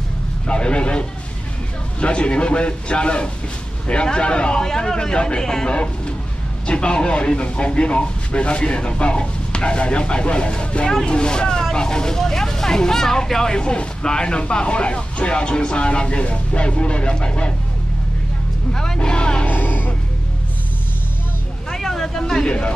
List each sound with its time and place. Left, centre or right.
0.5 s speech: left
18.7 s music: centre
19.4 s music: left
21.6 s vehicle: centre